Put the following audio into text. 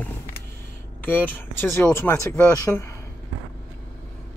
Good. It is the automatic version.